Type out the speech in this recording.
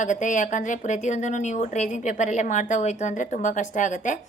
ಆಗುತ್ತೆ. ಯಾಕಂದರೆ ಪ್ರತಿಯೊಂದನ್ನು ನೀವು ಟ್ರೇಸಿಂಗ್ ಪೇಪರಲ್ಲೇ ಮಾಡ್ತಾ ಹೋಯ್ತು ಅಂದರೆ ತುಂಬ ಕಷ್ಟ ಆಗುತ್ತೆ.